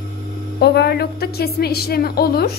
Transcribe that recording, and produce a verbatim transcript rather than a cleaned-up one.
Overlock'ta kesme işlemi olur.